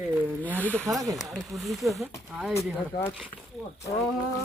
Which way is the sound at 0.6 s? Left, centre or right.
Centre.